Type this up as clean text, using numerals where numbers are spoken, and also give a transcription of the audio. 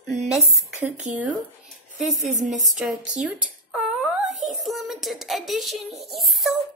Miss Cuckoo. This is Mr. Cute. Oh, he's limited edition. He's so